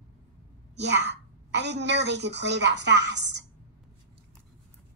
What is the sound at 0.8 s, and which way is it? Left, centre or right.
A woman's voice, right.